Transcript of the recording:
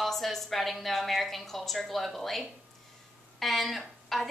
Also spreading the American culture globally. And I